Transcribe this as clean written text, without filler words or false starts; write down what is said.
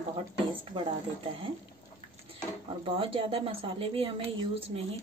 बहुत टेस्ट बढ़ा देता है। और बहुत ज़्यादा मसाले भी हमें यूज़ नहीं।